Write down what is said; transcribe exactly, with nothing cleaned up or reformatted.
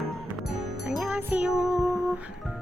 안녕하세요.